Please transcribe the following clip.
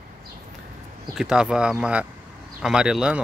O que tava amarelando,